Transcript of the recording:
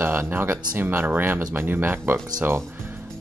Now got the same amount of RAM as my new MacBook, so.